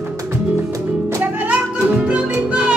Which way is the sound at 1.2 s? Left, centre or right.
Right.